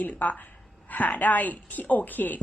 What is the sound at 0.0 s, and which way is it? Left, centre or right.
A woman's voice, left.